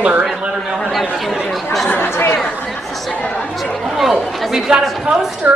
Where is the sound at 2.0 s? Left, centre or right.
Left.